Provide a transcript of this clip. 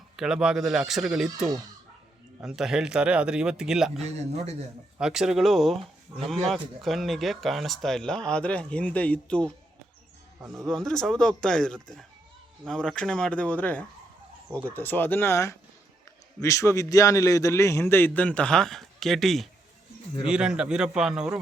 ಕೆಳಭಾಗದಲ್ಲಿ ಅಕ್ಷರಗಳಿತ್ತು ಅಂತ ಹೇಳ್ತಾರೆ, ಆದರೆ ಇವತ್ತಿಗಿಲ್ಲ. ಇದೆ, ನೋಡಿದೆ ನಾನು. ಅಕ್ಷರಗಳು ನಮ್ಮ ಕಣ್ಣಿಗೆ ಕಾಣಿಸ್ತಾ ಇಲ್ಲ, ಆದರೆ ಹಿಂದೆ ಇತ್ತು ಅನ್ನೋದು. ಅಂದರೆ ಸೌದೋಗ್ತಾ ಇರುತ್ತೆ, ನಾವು ರಕ್ಷಣೆ ಮಾಡದೆ ಹೋದರೆ ಹೋಗುತ್ತೆ. ಸೊ ಅದನ್ನು ವಿಶ್ವವಿದ್ಯಾನಿಲಯದಲ್ಲಿ ಹಿಂದೆ ಇದ್ದಂತಹ KT Veerappa ಅನ್ನೋರು.